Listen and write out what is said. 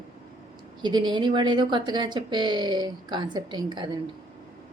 ఇది నేను ఇవాళ ఏదో కొత్తగా చెప్పే కాన్సెప్ట్ ఏం కాదండి.